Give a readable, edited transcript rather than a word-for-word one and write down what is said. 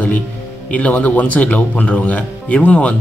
இல்லை வந்து one side love பண்ணுறவங்க, இவங்க வந்து.